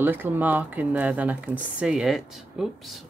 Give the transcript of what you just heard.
A little mark in there, then I can see it. Oops.